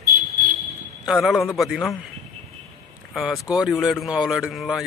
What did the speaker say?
அதனால் வந்து பார்த்திங்கன்னா ஸ்கோர் இவ்வளோ எடுக்கணும் அவ்வளோ எடுக்கணும்லாம்.